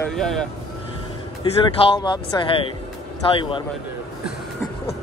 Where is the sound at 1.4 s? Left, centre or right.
Centre.